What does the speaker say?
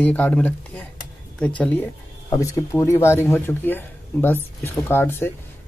ये कार्ड में लगती है। तो चलिए अब इसकी पूरी वायरिंग हो चुकी है, बस इसको कार्ड से।